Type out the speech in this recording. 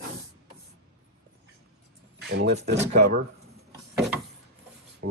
And lift this cover. And